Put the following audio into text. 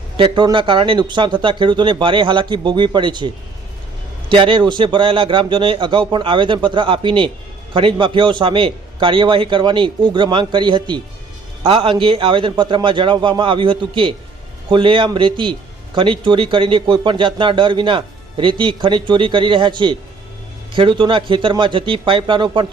ટ્રેક્ટરોના કારણે નુકસાન થતાં ખેડૂતોને ભારે હાલાકી ભોગવવી પડે છે. ત્યારે રોષે ભરાયેલા ગ્રામજનોએ અગાઉ પણ આવેદનપત્ર આપીને ખનીજ માફિયાઓ સામે કાર્યવાહી કરવાની ઉગ્ર માંગ કરી હતી. આ અંગે આવેદનપત્રમાં જણાવવામાં આવ્યું હતું કે ખુલ્લેઆમ રેતી ખનીજ ચોરી કરીને કોઈપણ જાતના ડર વિના રેતી ખનીજ ચોરી કરી રહ્યા છે. ખેડૂતોના ખેતરમાં જતી પાઇપલાઇનો પણ.